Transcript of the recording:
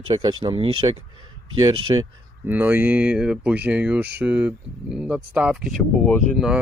Czekać na mniszek pierwszy, no i później już nadstawki się położy na